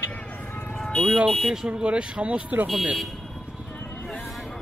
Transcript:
অভিভাবক থেকে শুরু করে সমস্ত রকমের।